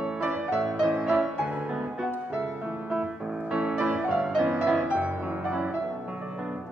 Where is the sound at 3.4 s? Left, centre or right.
Right.